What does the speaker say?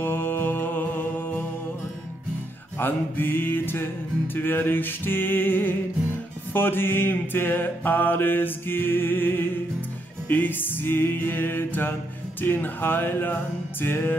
Anbetend werde ich stehen vor dem, der alles gibt. Ich sehe dann den Heiland, der